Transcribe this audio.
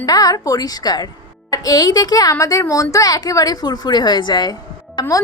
আর পরিষ্কার। আর এই দেখে আমাদের মন তো একেবারে ফুরফুরে হয়ে যায়। এমন।